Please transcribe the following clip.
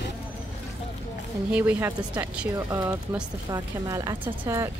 And here we have the statue of Mustafa Kemal Ataturk.